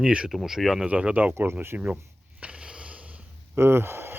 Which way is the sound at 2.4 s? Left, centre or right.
Right.